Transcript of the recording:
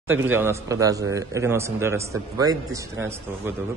Так, друзья, у нас в продаже Renault Sandero Stepway 2013 года.